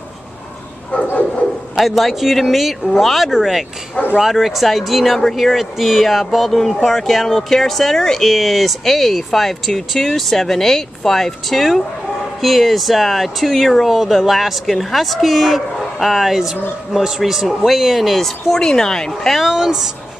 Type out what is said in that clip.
I'd like you to meet Roderick. Roderick's ID number here at the Baldwin Park Animal Care Center is A5227852. He is a 2-year-old Alaskan Husky. His most recent weigh-in is 49 pounds.